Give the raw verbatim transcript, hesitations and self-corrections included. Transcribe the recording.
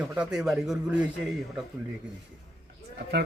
হঠাৎ এই বাড়িঘরগুলি হয়েছে, এই হঠাৎ তুলে রেখে দিয়েছে। আপনার।